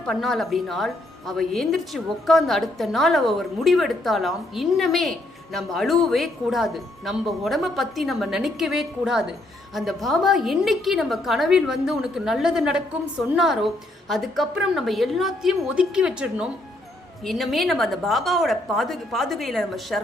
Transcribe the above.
பண்ணாள் அப்படின்னால், அவ ஏந்திரிச்சு உக்காந்து அடுத்த நாள் அவ ஒரு முடிவு எடுத்தாலாம், இன்னமே நம்ம அழுவவே கூடாது, நம்ம உடம்ப பத்தி நம்ம நினைக்கவே கூடாது. அந்த பாபா என்னைக்கு நம்ம கனவில் வந்து உனக்கு நல்லது நடக்கும் சொன்னாரோ அதுக்கப்புறம் நம்ம எல்லாத்தையும் ஒதுக்கி வச்சிடணும். இன்னுமே நம்ம அந்த பாபாவோட பாதுகையில நம்ம.